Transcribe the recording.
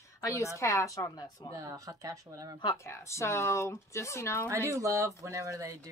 I use cash on this one. The hot cash or whatever. Hot cash. So, just, you know. I do love whenever they do.